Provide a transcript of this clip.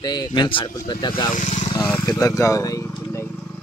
కడుపులు పెద్దగా కావు. పెద్దగా కావు. చిన్నవి.